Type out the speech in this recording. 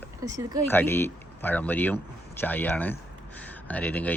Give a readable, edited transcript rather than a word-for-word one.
കടി പഴംപൊരിയും ചായയാണ്. ആരേലും.